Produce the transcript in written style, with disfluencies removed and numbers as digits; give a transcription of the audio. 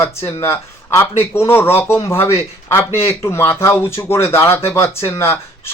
পারছেন না, আপনি কোনো রকমভাবে আপনি একটু মাথা উঁচু করে দাঁড়াতে পারছেন না।